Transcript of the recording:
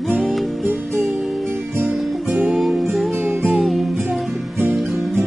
Make you free and swim through waves like a fish.